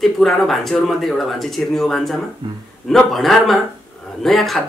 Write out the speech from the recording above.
त्यो पुरानो भान्सेहरूमध्ये एउटा भान्से छिर्ने हो भान्सामा, न भँडारमा नयाँ खाद्य।